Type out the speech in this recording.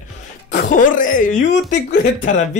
これ言うてくれたら。